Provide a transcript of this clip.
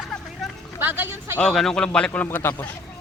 Bagay yun sa'yo. Oh, ganun ko lang, balik ko lang pagkatapos.